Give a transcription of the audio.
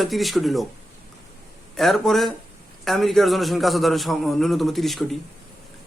30 কোটি লোক। এরপরে আমেরিকার জনসংখ্যা আছে ধরেন ন্যূনতম 30 কোটি।